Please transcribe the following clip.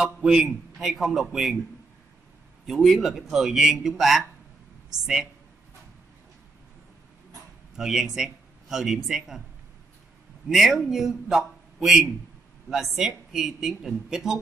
Độc quyền hay không độc quyền chủ yếu là cái thời gian chúng ta xét, thời gian xét, thời điểm xét thôi. Nếu như độc quyền là xét khi tiến trình kết thúc.